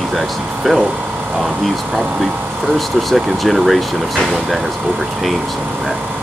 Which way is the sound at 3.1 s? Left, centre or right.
Centre.